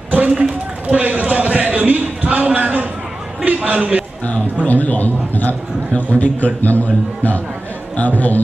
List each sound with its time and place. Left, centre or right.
0.3 s a sound: right
3.4 s a man's voice: right
4.6 s a man's voice: left